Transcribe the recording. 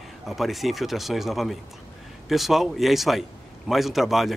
aparecer infiltrações novamente. Pessoal, e é isso aí. Mais um trabalho.